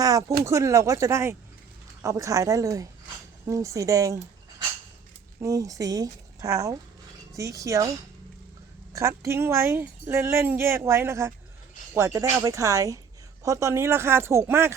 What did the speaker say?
พุ่งขึ้นเราก็จะได้ เอาไปขายได้เลย นี่สีแดง นี่สีขาว สีเขียว คัดทิ้งไว้เล่นๆแยกไว้นะคะ กว่าจะได้เอาไปขาย เพราะตอนนี้ราคาถูกมาก